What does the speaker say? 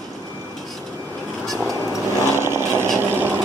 (no speech)